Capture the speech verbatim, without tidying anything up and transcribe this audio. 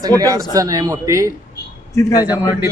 सगळी अडचण आहे मोठी, त्याच्यामुळे.